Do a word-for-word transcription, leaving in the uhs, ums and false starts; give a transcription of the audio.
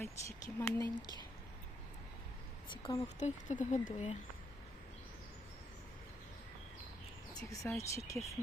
Зайчики маленькі. Цікаво, хто їх тут годує. Цих зайчиків.